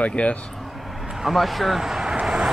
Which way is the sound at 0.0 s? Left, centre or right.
Left.